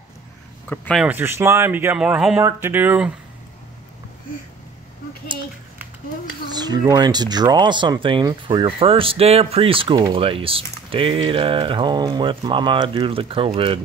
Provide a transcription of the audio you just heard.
Quit playing with your slime. You got more homework to do. Okay. So you're going to draw something for your first day of preschool that you stayed at home with Mama due to the COVID.